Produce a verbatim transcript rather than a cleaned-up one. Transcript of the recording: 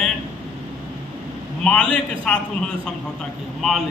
माले के साथ उन्होंने समझौता किया, माले।